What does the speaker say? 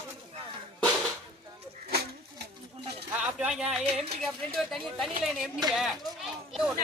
அப்படி வாங்க. எம்டிக்கு அப்படி ரெண்டு பேரும் தனி தனி லைன் எம்டிங்க.